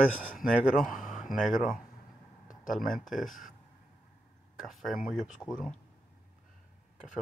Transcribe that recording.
Es negro, negro totalmente, es café muy oscuro, café.